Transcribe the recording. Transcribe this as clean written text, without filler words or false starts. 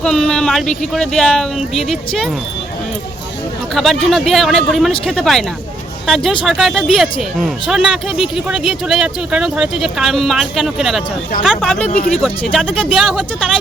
মাল বিক্রি করে দিয়ে দিচ্ছে, খাবার জন্য দিয়ে অনেক গরিব মানুষ খেতে পায় না, তার জন্য সরকার এটা দিয়েছে। সব না খেয়ে বিক্রি করে দিয়ে চলে যাচ্ছে। ওই কারণে ধরেছে যে মাল কেন কেনা বেচা হচ্ছে, কারণ পাবলিক বিক্রি করছে, যাদেরকে দেওয়া হচ্ছে তারাই।